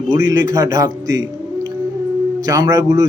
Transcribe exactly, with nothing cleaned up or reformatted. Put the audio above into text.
বুড়ি লেখা ঢাকতে। চামড়াগুলো।